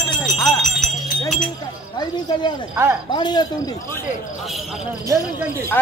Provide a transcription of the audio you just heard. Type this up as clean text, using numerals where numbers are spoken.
கைதி சரியான பாணியை தூண்டி ஏழும் கண்டு.